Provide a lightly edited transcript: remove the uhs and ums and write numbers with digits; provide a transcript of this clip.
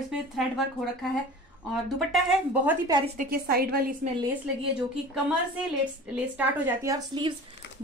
इसमें thread work हो रखा है और दुपट्टा है बहुत ही प्यारी सी, देखिए साइड वाली इसमें लेस लगी है जो कि कमर से लेस स्टार्ट हो जाती है और स्लीव्स।